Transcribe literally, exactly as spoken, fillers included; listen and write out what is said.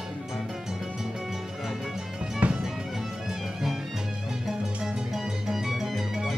Filmar por eso calles. Venimos nosotros. Ya vienen los.